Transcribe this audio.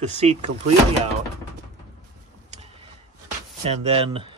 The seat completely out, and then